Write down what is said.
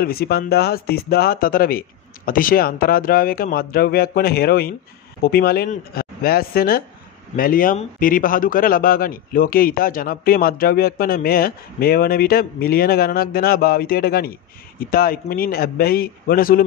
25,000 30,000 අතර වේ. අතිශය අන්තරාදායක මත්ද්‍රව්‍යයක් වන හෙරොයින් පොපි මලෙන් වෑස්සෙන මැලියම් පිරිපහදු කර ලබා ගනී. ලෝකයේ ඉතා ජනප්‍රිය මත්ද්‍රව්‍යයක් වන මෙය මේ වන විට මිලියන ගණනක් දෙනා භාවිතයට ගනී. ඉතා ඉක්මනින් ඇබ්බැහි වන සුළු.